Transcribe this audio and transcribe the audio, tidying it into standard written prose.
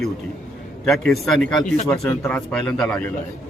होती. त्या केसचा निकाल 30 वर्षानंतर आज पहिल्यांदा लागलेला आहे.